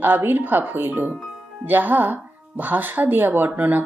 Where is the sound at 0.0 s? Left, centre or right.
Right.